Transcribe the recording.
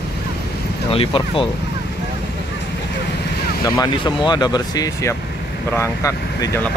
Yang Liverpool. Udah mandi semua, udah bersih, siap berangkat di jam 8.